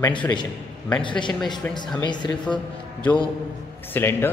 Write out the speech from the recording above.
Mensuration में students हमें सिर्फ जो सिलेंडर।